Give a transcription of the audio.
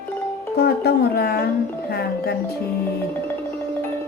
ก็ต้องร้างห่างกันที